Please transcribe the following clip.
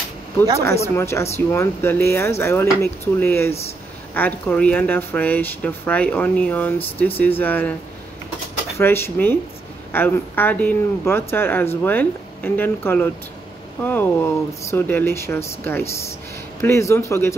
Put as much as you want the layers. I only make 2 layers. Add coriander fresh, the fried onions. This is a fresh meat. I'm adding butter as well, and then colored. Oh, so delicious, guys. Please don't forget to